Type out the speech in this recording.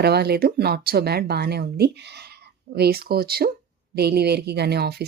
పర్వాలేదు, not so bad, బాగానే ఉంది, వేసుకోవచ్చు డైలీ వేర్కి కానీ ఆఫీస్.